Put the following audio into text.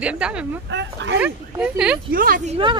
Deemtaa amma. Yoo ati.